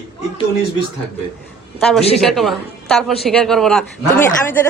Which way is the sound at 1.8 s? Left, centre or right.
Centre.